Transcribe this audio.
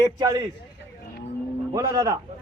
140. बोला दादा.